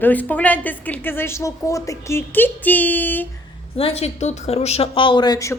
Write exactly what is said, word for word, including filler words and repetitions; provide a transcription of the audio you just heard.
Ось погляньте, скільки зайшло котиків. Кіті! Значить, тут хороша аура, якщо.